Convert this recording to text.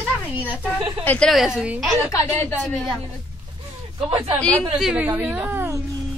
Está prohibido, Este lo voy a subir. La careta de ¿Cómo está el rato en el telecabina?